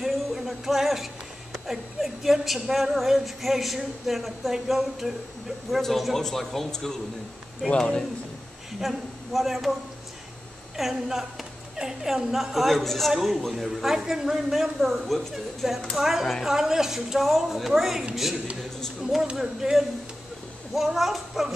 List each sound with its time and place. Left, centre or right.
0.0 s music: centre
1.5 s a sound: centre
2.7 s a man's voice: centre
8.8 s a man's voice: centre
10.8 s a woman's voice: centre